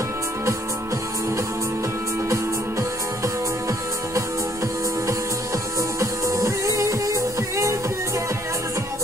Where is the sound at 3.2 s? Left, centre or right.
Right.